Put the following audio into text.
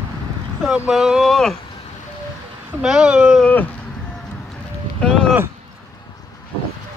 Má ơi, má ơi.